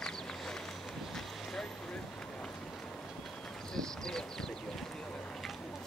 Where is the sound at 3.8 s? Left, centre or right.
Centre.